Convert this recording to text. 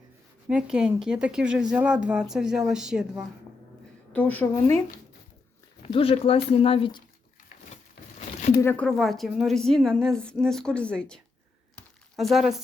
М'якенькі. Я такі вже взяла два, а це взяла ще два. Тому що вони дуже класні навіть біля кроваті, воно резина не скользить. А зараз.